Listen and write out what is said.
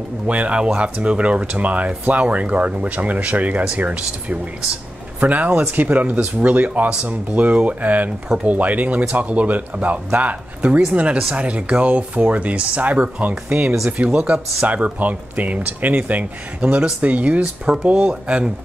When I will have to move it over to my flowering garden, which I'm going to show you guys here in just a few weeks. For now, let's keep it under this really awesome blue and purple lighting. Let me talk a little bit about that. The reason that I decided to go for the cyberpunk theme is if you look up cyberpunk themed anything, you'll notice they use purple and